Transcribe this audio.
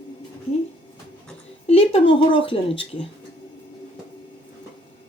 І ліпимо горохлянички.